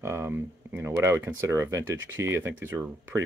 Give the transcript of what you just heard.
You know, what I would consider a vintage key. I think these were pretty